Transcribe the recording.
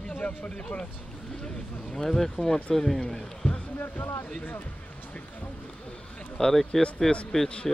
Fără decorație. Mai dai cu motorină. Are chestie specială.